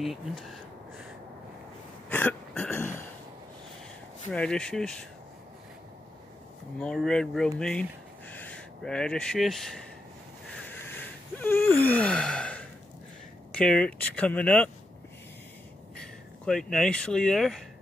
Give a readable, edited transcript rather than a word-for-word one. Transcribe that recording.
Eaten. Radishes. More red romaine radishes. Carrots coming up quite nicely there.